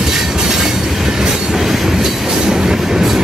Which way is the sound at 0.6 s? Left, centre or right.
Centre.